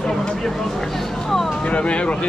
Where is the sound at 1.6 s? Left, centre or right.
Left.